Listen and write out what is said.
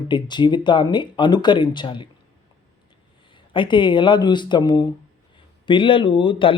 జీవితాన్ని అనుకరించాలి. అయితే ఎలా చూస్తాము? పిల్లలు తల్లి.